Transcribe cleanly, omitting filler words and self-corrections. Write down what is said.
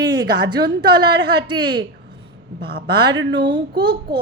গাজনতলার হাটে। বাবার নৌকো।